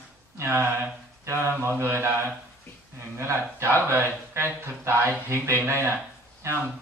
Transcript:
Cho mọi người là nghĩa là trở về cái thực tại hiện tiền đây nè, thấy không?